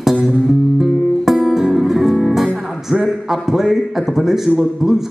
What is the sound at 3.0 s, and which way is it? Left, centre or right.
A man's voice, centre.